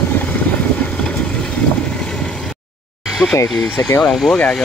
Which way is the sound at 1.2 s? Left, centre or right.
Centre.